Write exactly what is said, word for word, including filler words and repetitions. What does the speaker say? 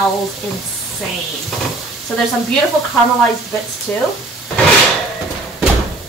Insane. So there's some beautiful caramelized bits too.